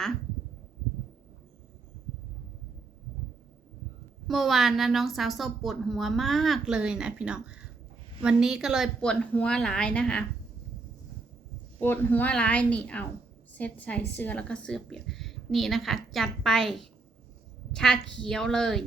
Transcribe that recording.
เมื่อวานนะน้องสาวโซ่ปวดหัวมากเลยนะพี่น้อง วันนี้ก็เลยปวดหัวหลายนะคะ ปวดหัวหลายนี่เอาเซ็ตใส่เสื้อแล้วก็เสื้อเปียกนี่นะคะ จัดไปชาเขียวเลย